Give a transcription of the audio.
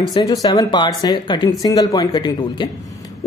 हैं, जो 7 पार्ट्स हैं cutting, single point cutting tool के।